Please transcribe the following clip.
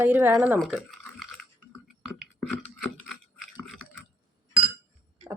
തൈര് വേണം നമുക്ക്.